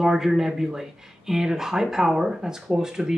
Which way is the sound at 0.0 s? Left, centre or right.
Centre.